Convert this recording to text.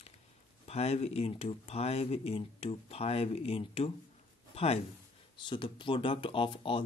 5 into 5 into 5 into 5. So the product of all